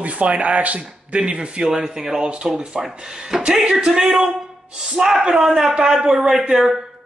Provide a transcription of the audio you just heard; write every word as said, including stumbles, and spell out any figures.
Fine. I actually didn't even feel anything at all. It was totally fine. Take your tomato, slap it on that bad boy right there.